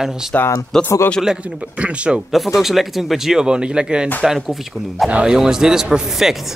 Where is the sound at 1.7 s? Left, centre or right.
Centre.